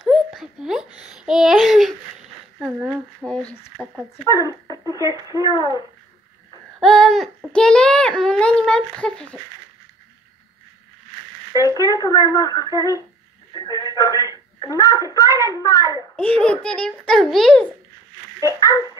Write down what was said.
Truc préféré. Et oh non, je sais pas quoi dire. Pas de question. Quel est mon animal préféré? Quel est ton animal préféré? Non, c'est pas un animal. Les Teletubbies. C'est.